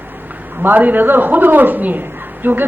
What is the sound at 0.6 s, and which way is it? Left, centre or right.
A man's voice, right.